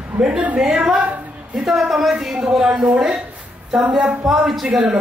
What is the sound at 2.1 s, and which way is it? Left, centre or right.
Music, centre.